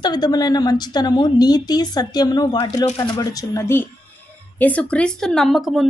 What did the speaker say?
విధములైన మంచితనము, నీతి, సత్యమును వాటిలో కనబడుచున్నది. యేసుక్రీస్తు నమ్మకము.